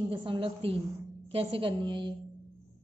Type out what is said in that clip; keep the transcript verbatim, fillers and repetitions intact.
दशमलव तीन कैसे करनी है ये।